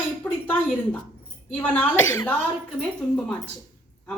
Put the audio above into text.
இப்படித்தான் இருந்தான். இவனால எல்லாருக்குமே துன்பமாச்சு.